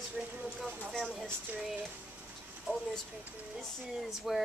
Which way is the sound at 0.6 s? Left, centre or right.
Centre.